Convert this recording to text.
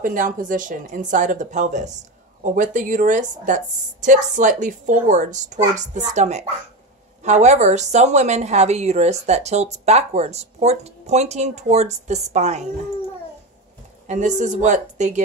And down position inside of the pelvis, or with the uterus that tips slightly forwards towards the stomach. However, some women have a uterus that tilts backwards, pointing towards the spine. And this is what they give.